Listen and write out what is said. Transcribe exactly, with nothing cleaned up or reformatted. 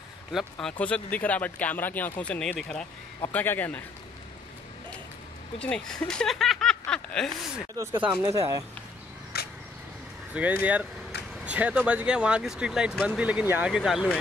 मतलब आंखों से तो दिख रहा है बट कैमरा की आंखों से नहीं दिख रहा है। आपका क्या कहना है? कुछ नहीं। तो उसके सामने से आया। तो गाइस यार छः तो बज गए, वहाँ की स्ट्रीट लाइट्स बंद थी लेकिन यहाँ के चालू है।